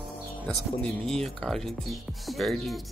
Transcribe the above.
Nessa pandemia, cara, a gente perde.